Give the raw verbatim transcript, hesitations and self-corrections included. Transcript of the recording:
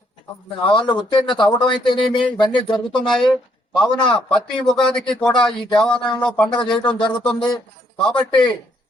వాళ్ళు ఉత్తీర్ణత అవడం అయితేనేమి, ఇవన్నీ జరుగుతున్నాయి. కావున ప్రతి ఉగాదికి కూడా ఈ దేవాలయంలో పండుగ చేయడం జరుగుతుంది. కాబట్టి.